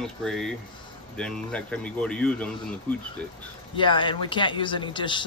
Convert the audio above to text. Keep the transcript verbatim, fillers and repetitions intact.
Spray, then next time you go to use them, then the food sticks. Yeah, and we can't use any dish